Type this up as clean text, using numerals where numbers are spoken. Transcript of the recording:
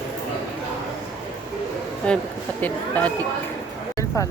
Ay, kapatid, adik.